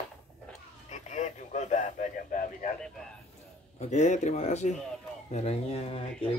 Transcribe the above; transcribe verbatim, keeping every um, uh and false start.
Oke, terima kasih. Barangnya kirim.